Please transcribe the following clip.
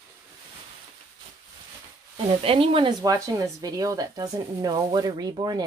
And if anyone is watching this video that doesn't know what a reborn